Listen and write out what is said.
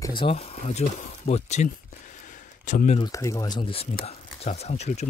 그래서 아주 멋진 전면 울타리가 완성됐습니다. 자, 상추를 좀.